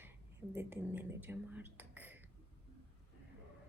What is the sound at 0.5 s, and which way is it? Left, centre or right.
Speech, centre.